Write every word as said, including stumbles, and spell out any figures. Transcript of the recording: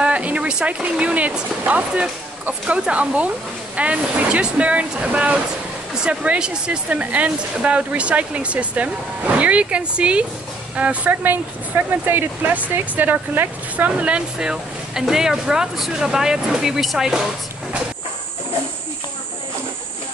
Uh, in the recycling unit of the of Kota Ambon, and we just learned about the separation system and about the recycling system. Here you can see uh, fragment, fragmented plastics that are collected from the landfill and they are brought to Surabaya to be recycled.